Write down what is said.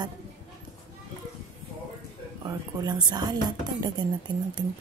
Or kulang sa alat, dagdagan natin ng timpla.